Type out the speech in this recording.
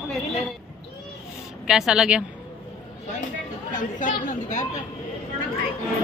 कैसा लग्या?